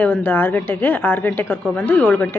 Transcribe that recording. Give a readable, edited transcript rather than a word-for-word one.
ಒಂದು 6 ಗಂಟೆಗೆ, 6 ಗಂಟೆ ಕರ್ಕೊಬಂದು 7 ಗಂಟೆ.